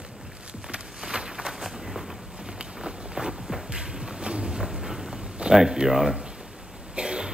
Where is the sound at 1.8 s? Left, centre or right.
Centre.